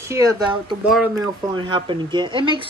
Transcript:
Here that the watermelon phone happened again. It makes